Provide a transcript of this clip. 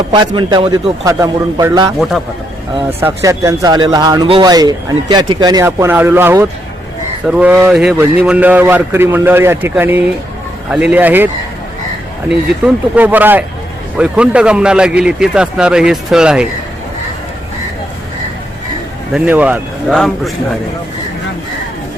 5 मिनिटामध्ये तो फाटा मोडून पडला. मोठा फाटा. साक्षात त्यांचा आलेला हा अनुभव आहे आणि त्या ठिकाणी आपण आलेलो आहोत. सर्व हे भजनी मंडळ, वारकरी मंडळ या ठिकाणी आलेले आहेत आणि जिथून तुकोबाराय वैकुंठ गमनाला गेली तेच असणारं हे स्थळ आहे. धन्यवाद. रामकृष्ण हरे.